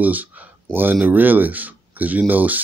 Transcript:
Was one of the realest. Cause you know,